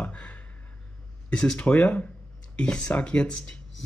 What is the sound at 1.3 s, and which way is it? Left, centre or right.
Speech, centre.